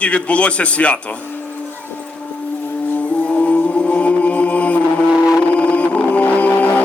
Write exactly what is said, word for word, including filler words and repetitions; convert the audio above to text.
Відбулося свято.